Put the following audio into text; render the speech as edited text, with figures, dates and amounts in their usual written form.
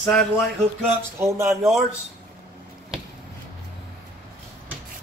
Satellite hookups, the whole 9 yards.